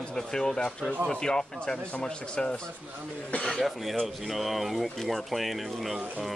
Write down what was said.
To the field after with the offense having so much success. It definitely helps. You know, we weren't playing, and you know,